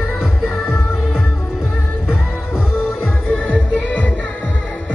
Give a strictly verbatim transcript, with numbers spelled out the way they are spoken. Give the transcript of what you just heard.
보여줄게 날.